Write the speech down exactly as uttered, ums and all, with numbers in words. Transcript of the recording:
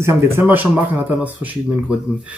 Jahr im Dezember schon machen, hat dann aus verschiedenen Gründen.